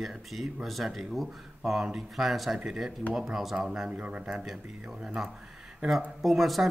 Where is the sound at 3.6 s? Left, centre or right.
Centre.